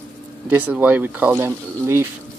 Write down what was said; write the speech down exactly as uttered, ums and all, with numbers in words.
This is why we call them leaf.